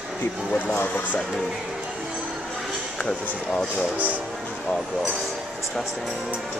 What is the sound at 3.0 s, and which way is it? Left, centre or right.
Speech, centre.